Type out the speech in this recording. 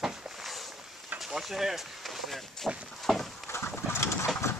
Watch your hair. Watch your hair.